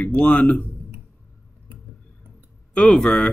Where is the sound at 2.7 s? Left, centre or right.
Centre.